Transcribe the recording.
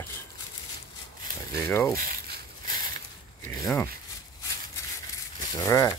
There you go. Get on. It's all right.